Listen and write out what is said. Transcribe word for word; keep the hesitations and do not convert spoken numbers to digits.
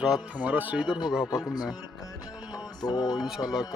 रात हमारा स्टे इधर होगा पकुम में, तो इंशाल्लाह।